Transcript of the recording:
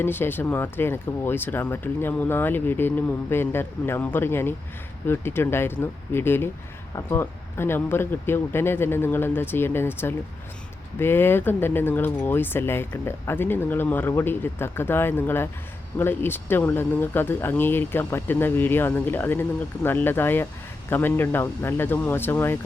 അതിന് ശേഷം മാത്രമേ എനിക്ക് വോയിസ് ഇടാൻ പറ്റുള്ളൂ. ഞാൻ 3-4 വീഡിയോന് മുമ്പേ എന്റെ നമ്പർ ഞാൻ ഇട്ടിട്ടുണ്ടായിരുന്നു വീഡിയോയിൽ. അപ്പോൾ ആ നമ്പർ കിട്ടിയ ഉടനെ തന്നെ നിങ്ങളെന്താ ചെയ്യേണ്ടതെന്ന് വെച്ചാൽ വേഗം തന്നെ നിങ്ങൾ വോയിസ് എല്ലാം അയക്കേണ്ടത്. അതിന് നിങ്ങൾ മറുപടി തക്കതായ നിങ്ങളെ ഇഷ്ടമുള്ള നിങ്ങൾക്കത് അംഗീകരിക്കാൻ പറ്റുന്ന വീഡിയോ ആണെങ്കിൽ അതിന് നിങ്ങൾക്ക് നല്ലതായ കമന്റ് ഉണ്ടാവും, നല്ലതും മോശമായ.